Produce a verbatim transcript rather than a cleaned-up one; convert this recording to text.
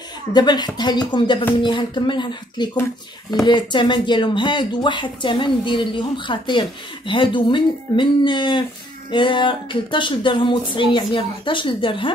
دابا نحطها لكم، دابا مني هنكملها نحط لكم الثمن ديالهم. هادو واحد الثمن ندير لهم خطير، هادو من من آه ثلاثة عشر درهم وتسعين، يعني أربعطاش درهم.